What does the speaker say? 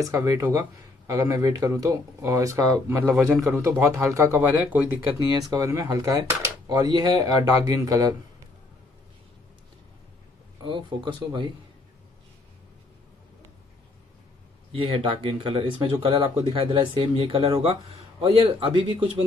इसका वेट होगा। अगर मैं वेट करूँ तो इसका मतलब वजन करूँ तो बहुत हल्का कवर है, कोई दिक्कत नहीं है इस कवर में, हल्का है। और ये है dark green colour. ओ फोकस हो भाई, ये है dark green colour. इसमें जो कलर आपको दिखाई दे रहा है सेम ये कलर होगा। और यार अभी भी कुछ